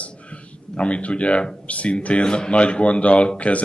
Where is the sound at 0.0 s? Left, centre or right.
Left.